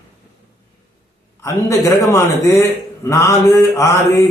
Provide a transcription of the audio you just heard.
அந்த கிரகமானது 4, 6,